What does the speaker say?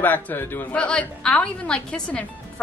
Back to doing whatever. But like, I don't even like kissing in front.